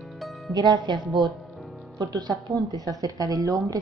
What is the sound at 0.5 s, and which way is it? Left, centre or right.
Speech, right.